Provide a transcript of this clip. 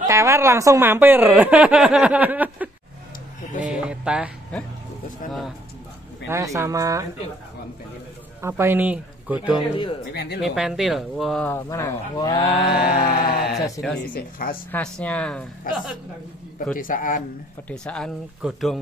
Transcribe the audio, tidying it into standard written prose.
Kewer langsung mampir. Ini teh, teh sama apa ini? Godong mie pentil. Wah, mana? Wah, jos ini. Khas. Khasnya. Khas pedesaan. Pedesaan godong.